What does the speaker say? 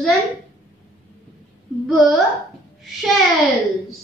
And B, shells.